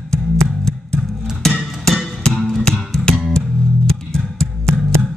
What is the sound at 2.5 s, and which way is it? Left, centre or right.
Music, centre.